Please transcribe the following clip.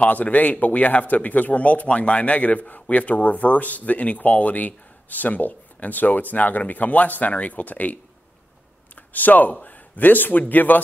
Positive 8, but we have to, because we're multiplying by a negative, we have to reverse the inequality symbol. And so it's now going to become less than or equal to 8. So this would give us